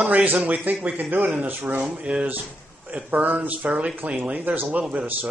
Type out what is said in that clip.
One reason we think we can do it in this room is it burns fairly cleanly. There's a little bit of soot.